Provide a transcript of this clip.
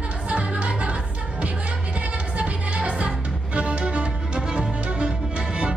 Pitelemässä, pitelemässä.